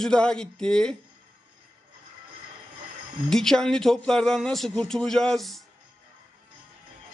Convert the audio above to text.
Daha gitti. Dikenli toplardan nasıl kurtulacağız?